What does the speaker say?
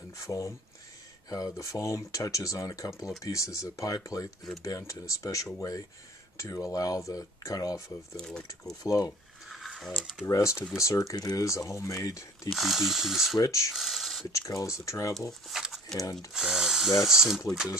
And foam. The foam touches on a couple of pieces of Pyplate that are bent in a special way to allow the cutoff of the electrical flow. The rest of the circuit is a homemade DPDT switch that calls the travel, and that's simply just